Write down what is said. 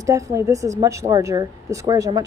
Definitely, this is much larger. The squares are much